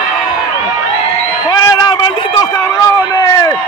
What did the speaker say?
¡Fuera, malditos cabrones!